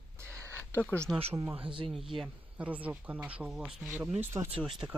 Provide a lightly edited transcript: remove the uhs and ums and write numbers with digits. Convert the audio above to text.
Також в нашому магазині є розробка нашого власного виробництва. Це ось така.